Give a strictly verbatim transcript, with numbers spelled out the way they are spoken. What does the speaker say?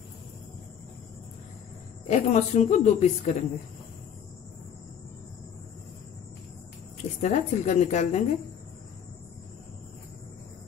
एक मशरूम को दो पीस करेंगे। इस तरह छिलका निकाल देंगे।